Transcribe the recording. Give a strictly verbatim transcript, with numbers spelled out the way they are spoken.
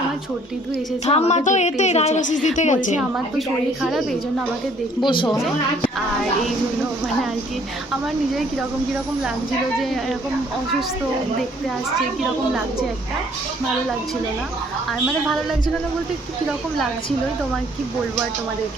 আমার ছোট্টিদু এসেছে, আমাকে ঠাম্মা তো এতে দেখতে এসেছে। ডায়ালিসিস দিতে গেছে। বলছে আমার তো শরীর খারাপ, এই জন্য আমাকে দেখতে বসো। এসেছে। আর এই জন্য মানে আর কি আমার নিজের কীরকম কীরকম লাগছিল যে এরকম অসুস্থ দেখতে আসছে, কীরকম লাগছে একটা, ভালো লাগছিল না। আর মানে ভালো লাগছিল না বলতে একটু কীরকম লাগছিলোই, তোমার কি বলবো আর তোমাদেরকে।